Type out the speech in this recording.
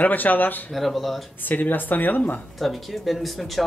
Merhaba Çağlar. Merhabalar. Seni biraz tanıyalım mı? Tabii ki. Benim ismim Çağlar.